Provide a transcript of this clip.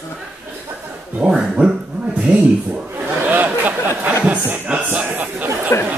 Boring? What am I paying you for? I can say nutsack.